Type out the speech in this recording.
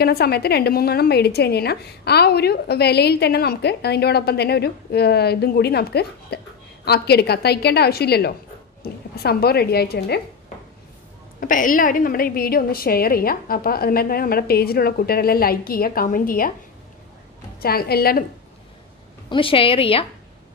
സമയത്ത് 2-3 എണ്ണം മേടിച്ച് കഴിഞ്ഞ് കഴിഞ്ഞാൽ ആ ഒരു വിലയിൽ തന്നെ നമുക്ക് അതിന്റെയോടൊപ്പം തന്നെ ഒരു ഇതും കൂടി നമുക്ക് ആക്കിയെടുക്കാം, തയ്ക്കേണ്ട ആവശ്യമില്ലല്ലോ. അപ്പോൾ സംഭവം റെഡി ആയിട്ടുണ്ട്. അപ്പോൾ എല്ലാവരും നമ്മുടെ ഈ വീഡിയോ ഒന്ന് ഷെയർ ചെയ്യുക. അപ്പോൾ അതുമാതിരി തന്നെ നമ്മുടെ പേജിലുള്ള കൂട്ടുകാരെല്ലാം ലൈക്ക് ചെയ്യുക, കമൻറ്റ് ചെയ്യുക, ചാനൽ എല്ലാവരും ഒന്ന് ഷെയർ ചെയ്യുക.